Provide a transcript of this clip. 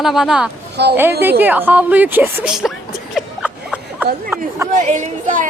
Bana. Evdeki havluyu kesmişler. Anne biz bunu elimize.